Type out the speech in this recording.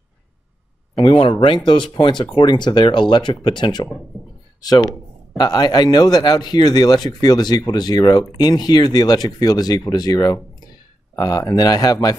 And we want to rank those points according to their electric potential. So I know that out here the electric field is equal to 0. In here the electric field is equal to 0. And then I have my